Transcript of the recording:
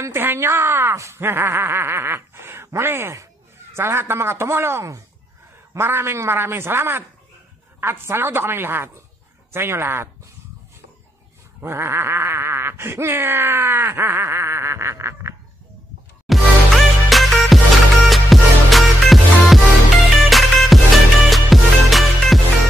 Gantihan nyo! Muli, sa lahat ng mga tumulong, maraming maraming salamat at saludo kaming lahat sa inyo lahat.